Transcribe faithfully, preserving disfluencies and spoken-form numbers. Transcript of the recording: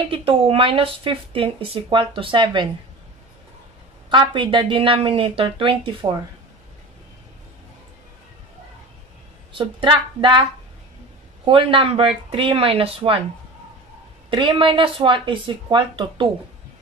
Twenty-two minus fifteen is equal to seven. Copy the denominator twenty-four. Subtract the whole number three minus one. three minus one is equal to two.